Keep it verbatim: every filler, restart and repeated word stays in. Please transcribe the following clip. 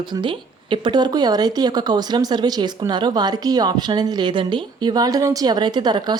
జరుగుతుంది. ఇప్పటి వరకు ఎవరైతే ఈ యొక్క కౌశలం సర్వే చేసుకున్నారో వారికి ఈ ఆప్షన్ అనేది లేదండి. ఇవాళ నుంచి ఎవరైతే దరఖాస్తు.